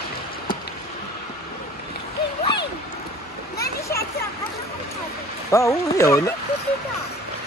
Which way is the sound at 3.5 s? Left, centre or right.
Centre.